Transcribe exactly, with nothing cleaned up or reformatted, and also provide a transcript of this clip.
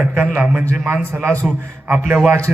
घटकांना म्हणजे माणसाला असो आपल्या वाचे.